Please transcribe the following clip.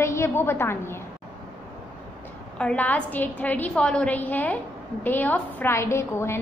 रही है वो बतानी है। और last date 30 fall हो रही है day of Friday को, है।